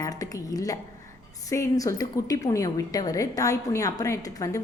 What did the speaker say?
நேரத்துக்கு இல்லை. சரின்னு சொல்லிட்டு குட்டி பூனையை விட்டவர் தாய் பூனையை அப்புறம் எடுத்துகிட்டு வந்து.